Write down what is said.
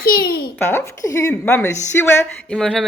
Pumpkin. Mamy siłę i możemy.